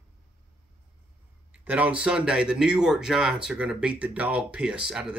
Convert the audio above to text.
That on Sunday, the New York Giants are going to beat the dog piss out of the